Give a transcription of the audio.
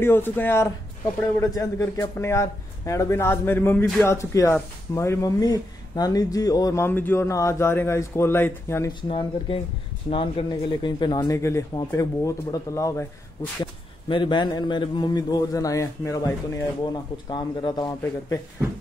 हो चुके हैं यार, कपड़े वपड़े चेंज करके अपने यार। एंड अभी ना आज मेरी मम्मी भी आ चुकी है यार। मेरी मम्मी, नानी जी और मामी जी और ना आज जा रहे हैं गाइस कोलायत, यानी स्नान करने के लिए, कहीं पे नहाने के लिए। वहाँ पे एक बहुत बड़ा तालाब है, उसके मेरी बहन एंड मेरे मम्मी दो जन आए हैं, मेरा भाई तो नहीं आया, वो ना कुछ काम कर रहा था वहाँ पे घर पे।